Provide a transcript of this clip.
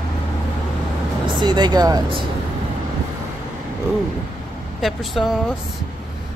You see they got, ooh, pepper sauce.